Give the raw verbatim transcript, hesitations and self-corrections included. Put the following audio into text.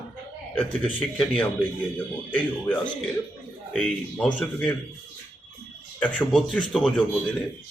এর থেকে শিক্ষা নিয়ে আমরা এগিয়ে যাব। এই হবে আজকে এই মাও সেতুংয়ের একশো বত্রিশতম জন্মদিনে।